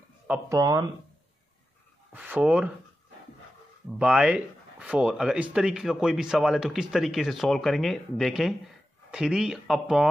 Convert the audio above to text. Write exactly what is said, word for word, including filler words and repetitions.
Upon four by four. अगर इस तरीके का कोई भी सवाल है तो किस तरीके से सॉल्व करेंगे, देखें थ्री अपॉन।